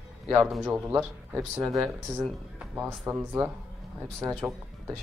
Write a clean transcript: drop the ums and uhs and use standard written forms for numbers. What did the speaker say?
Yardımcı oldular. Hepsine de sizin vasıtanızla hepsine çok teşekkür.